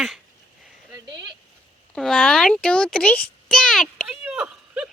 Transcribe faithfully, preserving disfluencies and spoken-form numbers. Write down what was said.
Ready? One, two, three, start. അയ്യോ.